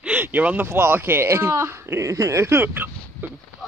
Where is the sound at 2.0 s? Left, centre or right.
Right.